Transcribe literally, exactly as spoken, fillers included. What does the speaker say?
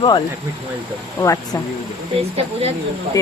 বল। এক মিনিট সময় দিতে হবে। ও আচ্ছা। টেস্টটা বোঝার জন্য।